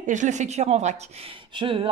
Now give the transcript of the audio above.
Et je le fais cuire en vrac.